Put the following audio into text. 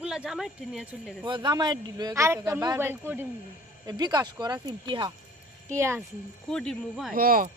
গুলা জামাইটি নিয়ে চলে গেছে। ও জামাই দিল। আর একটা মোবাইল কোডি মোবাইল। বিকাশ করা সিম টিহা। টিয়া আছে। Cody mobile. হ।